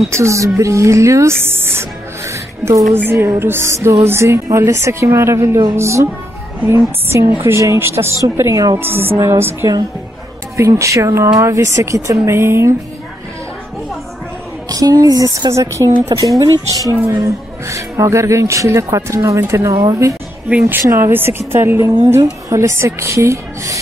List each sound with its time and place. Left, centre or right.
0.1 s speech: right
8.7 s a woman's voice: right
14.7 s a woman's voice: right
16.5 s speech: left
17.6 s speech: right